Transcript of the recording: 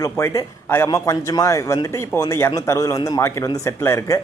போயிட்டு அதுக்கப்புறமா கொஞ்சமாக வந்துட்டு இப்போ வந்து 260 வந்து மார்க்கெட் வந்து செட்டில் இருக்குது.